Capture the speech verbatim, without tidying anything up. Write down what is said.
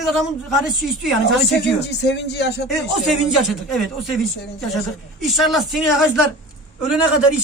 Adamın kardeşi istiyor yani, O canı çekiyor. sevinci, sevinci yaşatıyor işte. Evet, o sevinci yaşadık. Evet, o sevinci Sevinci yaşadık. yaşadık. İnşallah seni arkadaşlar ölene kadar.